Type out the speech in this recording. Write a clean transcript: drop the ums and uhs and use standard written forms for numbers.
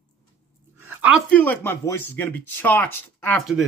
I feel like my voice is going to be chotched after this.